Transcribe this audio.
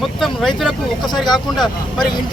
మొత్తం రైతులకు ఒక్కసారి కాకుండా మరి.